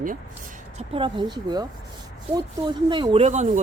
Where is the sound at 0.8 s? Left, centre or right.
Right.